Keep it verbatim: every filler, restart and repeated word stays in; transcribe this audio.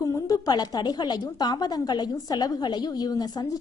முன்பு பல தடைகளையும் தாமதங்களையும் செலவுகளையும் இவங்க சந்திச்சு.